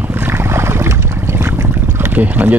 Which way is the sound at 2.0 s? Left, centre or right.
Right.